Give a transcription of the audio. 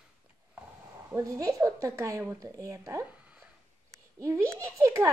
Вот здесь вот такая вот это. И видите как?